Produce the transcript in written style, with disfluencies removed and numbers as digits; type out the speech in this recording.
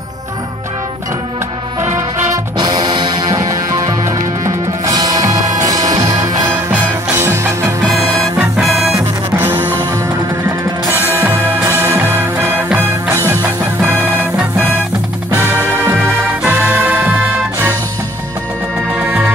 (no speech)